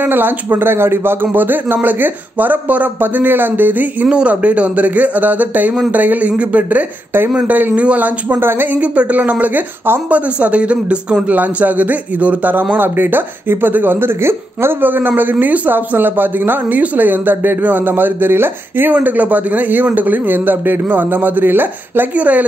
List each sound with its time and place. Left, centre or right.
0.0 s a man's voice: right
4.1 s a man's voice: right
8.7 s a man's voice: right
11.2 s a man's voice: right
12.7 s speech: right
14.8 s a man's voice: right
18.9 s a man's voice: right
22.1 s speech: right